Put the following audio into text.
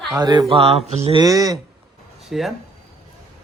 अरे बापले, शियान.